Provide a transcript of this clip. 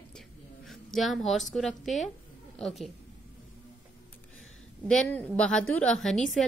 जहाँ हम हॉर्स को रखते हैं। Okay, then Bahadur, a honey seller.